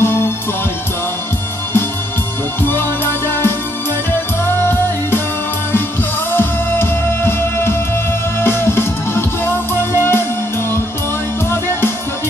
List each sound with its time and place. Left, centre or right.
0.0 s music: left
2.6 s music: left
6.3 s music: left